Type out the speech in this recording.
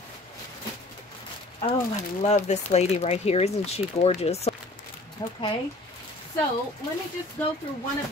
Oh, I love this lady right here. Isn't she gorgeous? Okay, so let me just go through one of